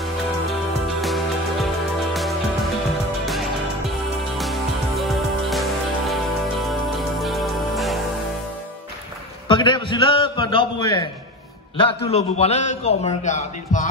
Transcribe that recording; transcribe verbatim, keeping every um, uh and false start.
ပကတဲ့ပစီလပတော့ပွေလာတူလိုဘူပါလေကောအမေရိကဒီဖာ။